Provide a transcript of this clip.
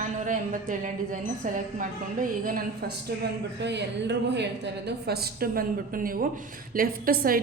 487ನೇ ಡಿಸೈನ್ನ select ಮಾಡಿಕೊಂಡು, ಈಗ ನಾನು ಫಸ್ಟ್ ಬಂದುಬಿಟ್ಟು ಎಲ್ರಿಗೂ ಹೇಳ್ತಾ ಇರೋದು, ಫಸ್ಟ್ ಬಂದುಬಿಟ್ಟು ನೀವು ಲೆಫ್ಟ್ ಸೈಡ್.